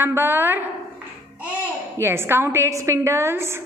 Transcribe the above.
Number 8. Yes, count 8 spindles.